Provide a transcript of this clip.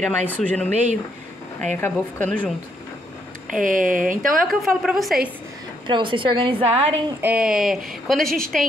Mais suja no meio, aí acabou ficando junto. Então é o que eu falo pra vocês se organizarem. Quando a gente tem